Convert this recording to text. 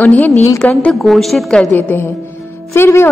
उन्हें नीलकंठ घोषित कर देते हैं। फिर वे